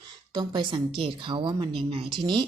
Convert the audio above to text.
ต้องไปสังเกตเขาว่ามันยังไงทีนี้